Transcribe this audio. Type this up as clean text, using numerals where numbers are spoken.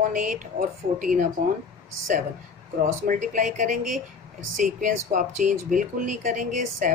8 और 14/7। Cross multiply करेंगे, sequence को आप चेंज बिल्कुल नहीं करेंगे।